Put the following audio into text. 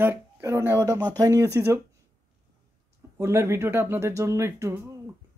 যার কারণে ওটা মাথায় নিয়েছি যে ওড়নার ভিডিওটা আপনাদের জন্য একটু।